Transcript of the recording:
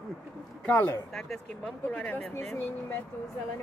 color, Dacă schimbăm culoarea Pokud vlastně verde, změníme tu zelenou.